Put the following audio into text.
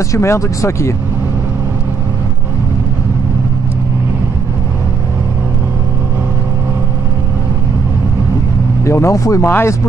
Investimento disso aqui. Eu não fui mais.